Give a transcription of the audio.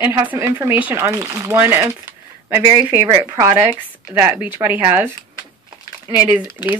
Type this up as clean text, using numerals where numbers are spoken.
And have some information on one of my very favorite products that Beachbody has. And it is these